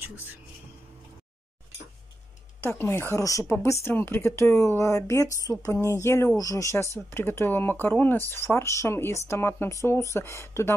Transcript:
Так, мои хорошие, по-быстрому приготовила обед. Супа не ели уже. Сейчас приготовила макароны с фаршем и с томатным соусом. Туда